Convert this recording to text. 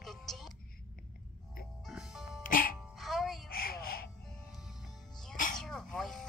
How are you feeling? Use your voice.